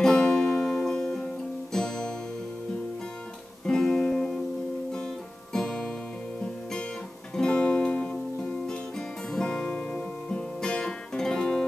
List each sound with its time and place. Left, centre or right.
0.0 s music: centre
3.6 s guitar: centre
5.5 s music: centre
7.3 s music: centre
9.3 s music: centre